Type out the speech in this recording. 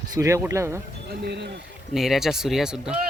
सूर्या कुठला दादा? नेऱ्याच्या सूर्यासुद्धा.